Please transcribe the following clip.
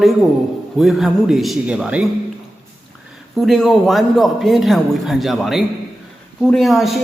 လေးကိုဝေဖန်မှုတွေရှိခဲ့ပါတယ်။ပူတင်ကိုဝိုင်းပြီးတော့အပြင်းထန်ဝေဖန်ကြပါတယ်။ပူတင်ဟာရှေ့